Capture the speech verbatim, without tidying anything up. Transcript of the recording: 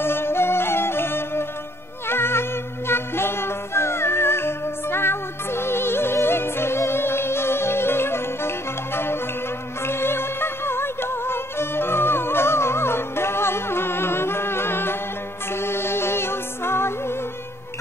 日日名花愁自照，照得我玉容潮水。